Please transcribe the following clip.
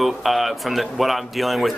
From what I'm dealing with.